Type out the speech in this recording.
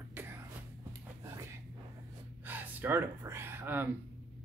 Okay, start over.